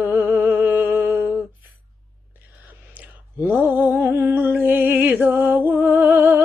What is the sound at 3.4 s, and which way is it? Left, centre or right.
Music, right.